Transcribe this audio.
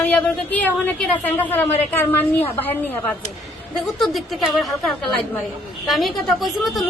আমি আবার কি ওখানে কেডা চাঙ্গা ছাড়া মারে, কার মান নিহা বাহের নিহা বাজে, উত্তর দিক থেকে আবার হালকা হালকা লাইট মারে। তা আমি এই কথা কইছি মতো।